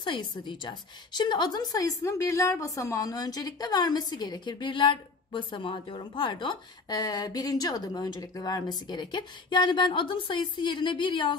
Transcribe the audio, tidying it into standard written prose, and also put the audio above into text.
Sayısı diyeceğiz. Şimdi adım sayısının birler basamağını öncelikle vermesi gerekir. Birler basamağı diyorum, pardon. Birinci adımı öncelikle vermesi gerekir. Yani ben adım sayısı yerine 1 yazdığım